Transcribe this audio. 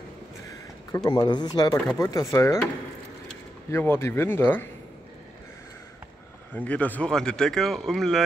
Guck mal, das ist leider kaputt, das Seil. Hier war die Winde. Dann geht das hoch an die Decke,